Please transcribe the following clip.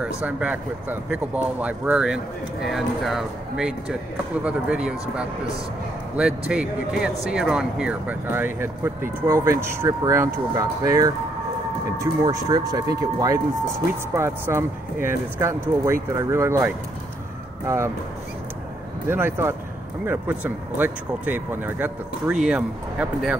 I'm back with Pickleball Librarian and made a couple of other videos about this lead tape. You can't see it on here, but I had put the 12-inch strip around to about there and two more strips. I think it widens the sweet spot some, and it's gotten to a weight that I really like. Then I thought, I'm going to put some electrical tape on there. I got the 3M, happened to have